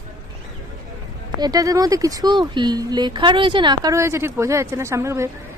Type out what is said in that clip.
এটাদের মধ্যে কিছু লেখা রয়েছে না আঁকা রয়েছে ঠিক বোঝা যাচ্ছে না। সামনে।